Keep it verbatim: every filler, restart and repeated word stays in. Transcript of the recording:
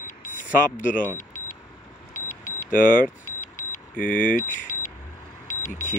Sub drone. dört, üç, iki.